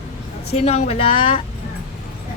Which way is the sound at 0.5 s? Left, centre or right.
Left.